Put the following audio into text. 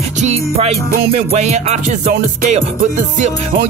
Cheap price booming, weighing options on the scale. Put the zip on.